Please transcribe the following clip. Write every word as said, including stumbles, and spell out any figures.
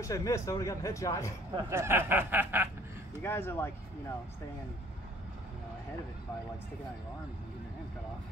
Wish I missed. I would have gotten a headshot. You guys are like, you know, staying, you know, ahead of it by like sticking out your arms and getting your hands cut off.